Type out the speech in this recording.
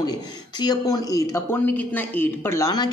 3/8 upon में कितना 8, पर लाना।